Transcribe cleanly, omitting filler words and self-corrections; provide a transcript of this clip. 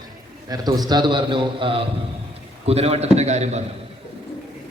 നേരത്തെ ഉസ്താദ് പറഞ്ഞു, കുതിരവട്ടത്തിന്റെ കാര്യം പറഞ്ഞു.